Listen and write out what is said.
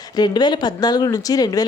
2014 నుంచి 2000.